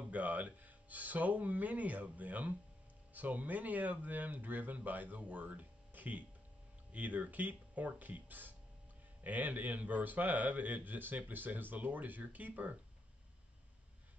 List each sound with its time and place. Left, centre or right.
0.1 s a man's voice: right